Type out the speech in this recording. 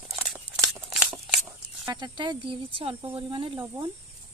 বাটারটায় দিয়ে দিচ্ছি অল্প পরিমাণে লবণ।